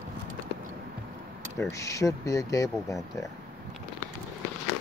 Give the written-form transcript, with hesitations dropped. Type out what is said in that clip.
There should be a gable vent there.